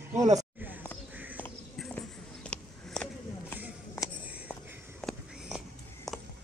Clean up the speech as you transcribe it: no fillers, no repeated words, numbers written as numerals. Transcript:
No, la.